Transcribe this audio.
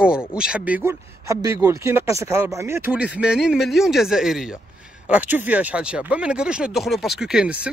اورو. واش حب يقول؟ حب يقول كي نقص لك على 400 تولي 80 مليون جزائرية. راك تشوف فيها شحال شابه، ما نقدروش ندخلوا parce que كاين السلك.